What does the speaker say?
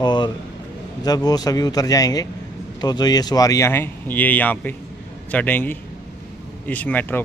और जब वो सभी उतर जाएंगे तो जो ये सवारियां हैं ये यहाँ पे चढ़ेंगी इस मेट्रो।